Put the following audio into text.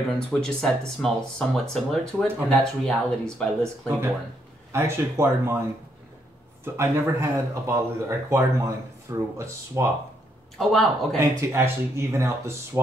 Which is said to smell somewhat similar to it, and that's Realities by Liz Claiborne. Okay. I actually acquired mine. I never had a bottle either. I acquired mine through a swap. Oh, wow, okay. And to actually even out the swap.